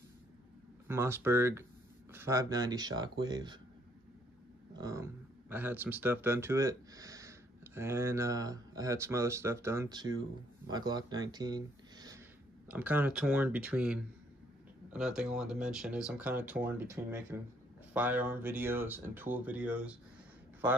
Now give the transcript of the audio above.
Mossberg 590 Shockwave. I had some stuff done to it, and I had some other stuff done to my Glock 19. I'm kind of torn between, another thing I wanted to mention is I'm kind of torn between making firearm videos and tool videos.